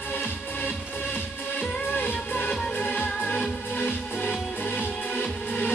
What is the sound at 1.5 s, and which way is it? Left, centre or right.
Music, left.